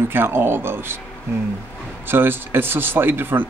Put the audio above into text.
Account all of those. So it's a slightly different.